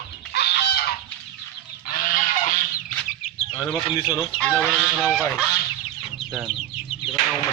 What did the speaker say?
Ano ba kondisyon, no? Ginawa na kanakung kay. Yan. Di kanakung.